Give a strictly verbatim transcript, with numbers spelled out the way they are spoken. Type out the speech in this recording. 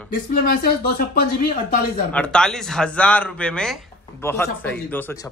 Display message दो छप्पन GB अड़तालीस हजार। अड़तालीस हजार रुपए में, बहुत सही, दो सौ।